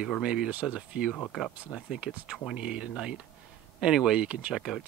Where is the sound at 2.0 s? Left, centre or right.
Right.